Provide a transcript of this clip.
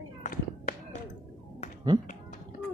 Hmm?